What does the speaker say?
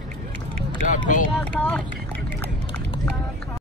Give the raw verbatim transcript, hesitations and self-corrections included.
Good job, Cole.